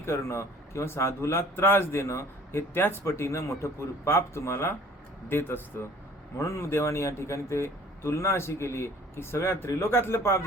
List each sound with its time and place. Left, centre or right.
0.0 s speech: left